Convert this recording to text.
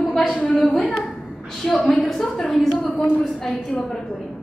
Побачили в новинах, що Microsoft організовує конкурс IT лабораторії.